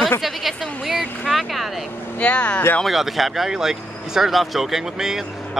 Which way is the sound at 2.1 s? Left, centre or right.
Left.